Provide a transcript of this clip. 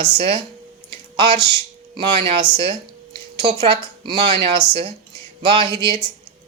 Arş manası, toprak manası, vahidiyet.